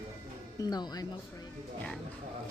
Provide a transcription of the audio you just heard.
No, I'm afraid. Yan.